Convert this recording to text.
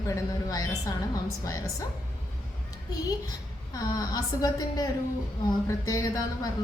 പെടുന്ന ഒരു വൈറസാണ് moms virus. ഈ അസുഖത്തിൻ്റെ ഒരു പ്രത്യേകത എന്ന് പറഞ്ഞു.